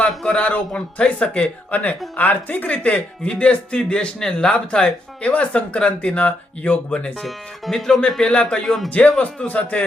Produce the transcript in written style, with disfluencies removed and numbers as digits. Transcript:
કરારો પણ થઈ શકે અને આર્થિક રીતે વિદેશથી દેશને લાભ થાય એવા સંક્રાંતિના યોગ બને છે. મિત્રો, મેં પહેલા કહ્યું એમ જે વસ્તુ સાથે